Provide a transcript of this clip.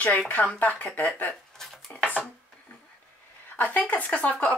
come back a bit, but I think it's because I've got a